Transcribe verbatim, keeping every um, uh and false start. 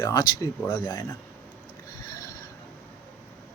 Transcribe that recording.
আছড়ে পড়া যায় না।